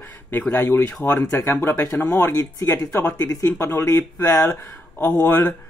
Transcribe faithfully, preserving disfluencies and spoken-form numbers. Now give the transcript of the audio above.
Méghozzá július harmincadikán Budapesten a Margit-szigeti szabadtéri színpadon lép fel, ahol